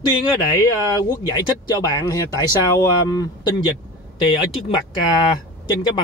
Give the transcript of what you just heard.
Tiên để Quốc giải thích cho bạn tại sao tinh dịch thì ở trước mặt trên cái màn.